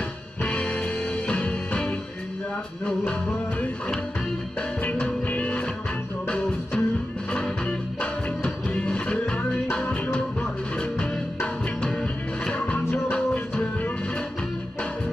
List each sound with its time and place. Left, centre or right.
0.5 s music: centre
4.6 s music: centre
12.0 s music: centre